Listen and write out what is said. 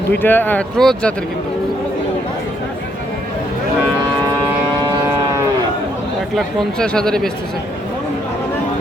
দুইটা ক্রোজ জাতের কিন্তু 1,50,000-এ বেচতেছে।